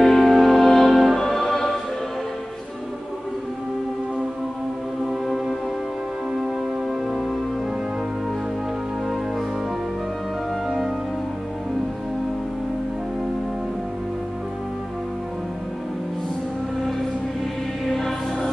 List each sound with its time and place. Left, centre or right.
0.0 s music: centre
5.0 s music: centre
17.8 s music: centre